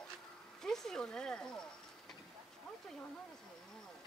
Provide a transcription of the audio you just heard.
ですよね。あとやらないですもんね。